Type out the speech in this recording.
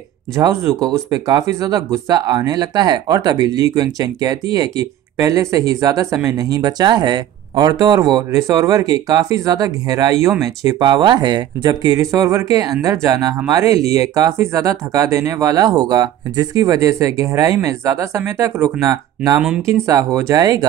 झाओजू को उस पर काफ़ी ज़्यादा गुस्सा आने लगता है और तभी ली क्वेंग चेन कहती है कि पहले से ही ज़्यादा समय नहीं बचा है और तो और वो रिसोर्वर की काफ़ी ज़्यादा गहराइयों में छिपा हुआ है, जबकि रिसोर्वर के अंदर जाना हमारे लिए काफ़ी ज़्यादा थका देने वाला होगा, जिसकी वजह से गहराई में ज़्यादा समय तक रुकना नामुमकिन सा हो जाएगा।